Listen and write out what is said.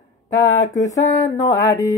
たくさんのアリ。